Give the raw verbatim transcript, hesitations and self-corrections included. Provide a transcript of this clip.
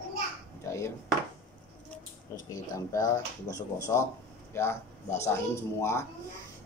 Cair. Terus ditempel, digosok-gosok ya, basahin semua.